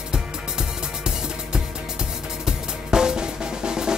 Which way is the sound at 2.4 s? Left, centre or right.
Centre.